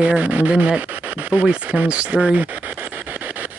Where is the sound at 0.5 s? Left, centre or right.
Right.